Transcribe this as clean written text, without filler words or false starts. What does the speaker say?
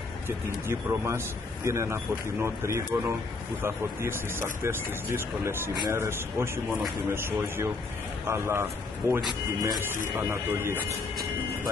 Και την Κύπρο μας. Είναι ένα φωτεινό τρίγωνο που θα φωτίσει σε αυτές τις δύσκολες ημέρες όχι μόνο τη Μεσόγειο, αλλά όλη τη Μέση Ανατολή.